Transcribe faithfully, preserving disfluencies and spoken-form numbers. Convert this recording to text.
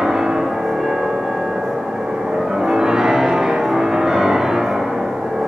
(no speech)